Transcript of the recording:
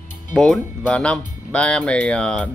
4 và 5. Ba em này.